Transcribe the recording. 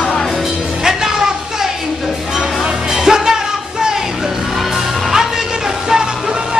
And now I'm saved. Tonight I'm saved. I need you to shout it to the